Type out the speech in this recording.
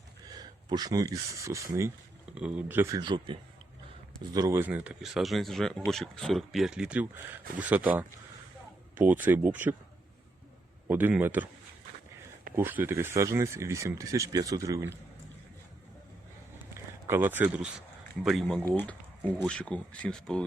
Почну із сосни Джефрі Джоппі. Здоровезний такий саджанець вже, горщик 45 літрів, висота по цей бобчик 1 метр. Коштує такий саджанець 8500 гривень. Калацедрус Бріма Голд у горщику 7,5.